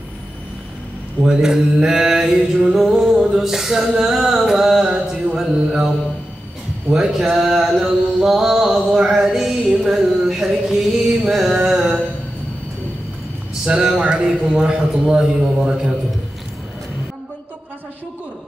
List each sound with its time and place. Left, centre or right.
1.2 s male singing: centre
6.9 s male singing: centre
9.2 s a sound: centre
11.3 s music: centre
13.7 s speech: centre
14.6 s male singing: centre